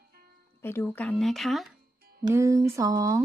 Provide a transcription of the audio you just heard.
ไปดูกันนะคะ 1 2